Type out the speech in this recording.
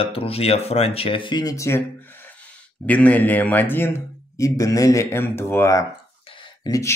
От ружья Franchi Affinity, Benelli M1 и Benelli M2.